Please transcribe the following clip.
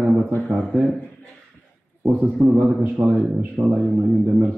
A învățat carte, o să spună vreodată că școala e un demers.